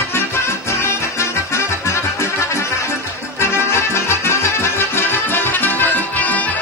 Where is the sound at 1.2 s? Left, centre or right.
Left.